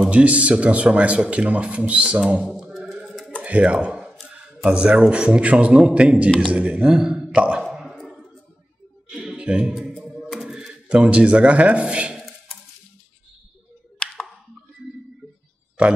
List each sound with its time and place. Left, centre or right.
0.1 s speech: right
2.4 s mantra: centre
3.4 s speech: right
7.6 s clicking: centre
9.4 s speech: centre